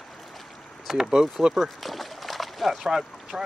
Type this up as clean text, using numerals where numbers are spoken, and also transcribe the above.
See a boat flipper? Yeah, try.